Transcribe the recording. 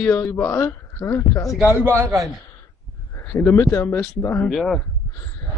Hier überall. Ja, krass. Egal, überall rein. In der Mitte am besten da. Ja.